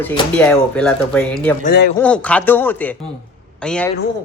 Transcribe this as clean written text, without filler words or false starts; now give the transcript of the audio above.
પછી ઇન્ડિયા આવ્યો પેલા તો ભાઈ ઇન્ડિયા મજા આવી. હું ખાધું હું તે અહીંયા આવીને હું?